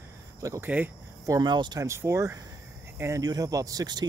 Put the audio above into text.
It's like, okay, 4 miles times 4, and you would have about 16